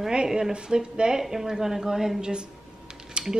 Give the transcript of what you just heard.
All right, we're gonna flip that and we're gonna go ahead and just do